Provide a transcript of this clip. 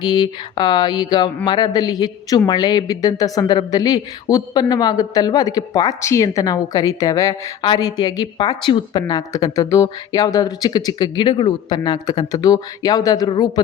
ಈಗ ಮರದಲ್ಲಿ ಹೆಚ್ಚು ಮಳೆ ಬಿದ್ದಂಥ ಸಂದರ್ಭದಲ್ಲಿ ಉತ್ಪನ್ನವಾಗುತ್ತಲ್ವ, ಅದಕ್ಕೆ ಪಾಚಿ ಅಂತ ನಾವು ಕರಿತೇವೆ. ಆ ರೀತಿಯಾಗಿ ಪಾಚಿ ಉತ್ಪನ್ನ ಆಗ್ತಕ್ಕಂಥದ್ದು, ಯಾವುದಾದ್ರೂ ಚಿಕ್ಕ ಚಿಕ್ಕ ಗಿಡಗಳು ಉತ್ಪನ್ನ ಆಗ್ತಕ್ಕಂಥದ್ದು, ಯಾವುದಾದ್ರೂ ರೂಪದ.